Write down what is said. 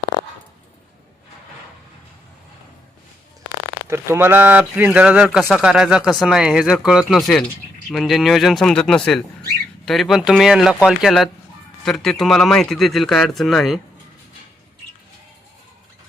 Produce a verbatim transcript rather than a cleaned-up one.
तर तुम्हाला पिंजरा जर कसा करायचा कसं नाही हे जर कळत नसेल, म्हणजे नियोजन समजत नसेल, तरी पण तुम्ही यांना कॉल केलात तर ते तुम्हाला माहिती देतील, काय अडचण नाही.